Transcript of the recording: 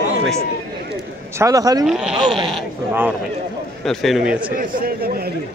شحال اخالي؟ 44 2200.